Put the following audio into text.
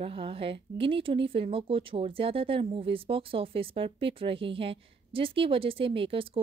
रहा है। गिनी चुनी फिल्मों को छोड़ ज्यादातर movies box office पर पिट रही हैं, जिसकी वजह से मेकर्स को।